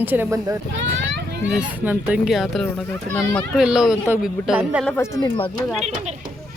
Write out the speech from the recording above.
ಮುಂಚೆನೆ ಬಂದವರು. ನನ್ನ ತಂಗಿ ಆ ಥರ ನೋಡಕತ್ತೆ. ನನ್ನ ಮಕ್ಕಳು ಎಲ್ಲ ಅಂತ ಬಿದ್ಬಿಟ್ಟ. ನಂದೆಲ್ಲ ಫಸ್ಟ್ ನಿನ್ನ ಮಗಳು.